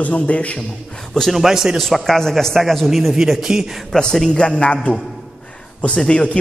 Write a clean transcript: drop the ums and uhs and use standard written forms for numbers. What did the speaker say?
Não deixa, irmão. Você não vai sair da sua casa, gastar gasolina, vir aqui para ser enganado. Você veio aqui.